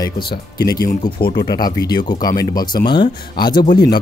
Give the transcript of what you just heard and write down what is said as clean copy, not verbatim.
छ, किनकि उनको फोटो तथा भिडियोको कमेन्ट बक्समा आजभोलि।